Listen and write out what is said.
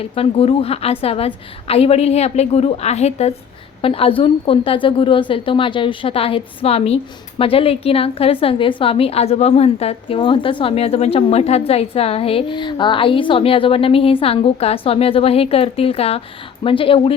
पण गुरु हा असावाच. आई वडील हे आपले गुरु आहेतच, पण अजून कोणता जो गुरु असेल तो माझ्या आयुष्यात आहेत स्वामी. माझ्या लेकीना खरंच सांगते, स्वामी आजोबा म्हणतात किंवा म्हणतात स्वामी आजोबांच्या मठात जायचं आहे. आई, स्वामी आजोबांना मी हे सांगू का? स्वामी आजोबा हे करतील का? म्हणजे एवढी.